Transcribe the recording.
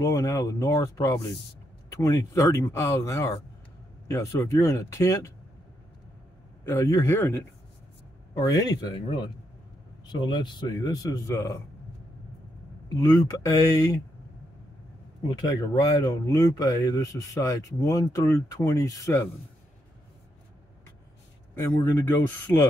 Blowing out of the north, probably 20, 30 miles an hour. Yeah, so if you're in a tent, you're hearing it, or anything really. So let's see, this is Loop A. We'll take a ride on Loop A. This is sites 1 through 27. And we're going to go slow.